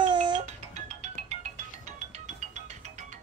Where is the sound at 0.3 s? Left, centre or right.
Right.